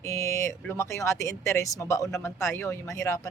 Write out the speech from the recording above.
Eh, lumaki yung ating interest, mabaon naman tayo, yung mahirapan.